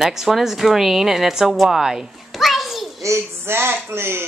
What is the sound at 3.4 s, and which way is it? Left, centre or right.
Speech, right.